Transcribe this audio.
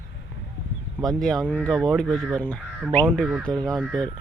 பந்து அங்கே ஓடி போச்சு பாருங்கள். பவுண்ட்ரி கொடுத்துருக்கான் அம்பேர்.